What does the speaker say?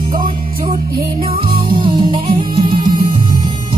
กดจุดให้น้องแน่